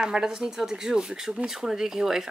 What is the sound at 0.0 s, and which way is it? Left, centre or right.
Speech, centre.